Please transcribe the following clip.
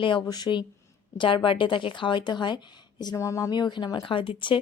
অবশ্যই যার বার্থডে তাকে খাওয়াইতে হয়, এই জন্য আমার মামিও ওখানে আমার খাওয়াই দিচ্ছে।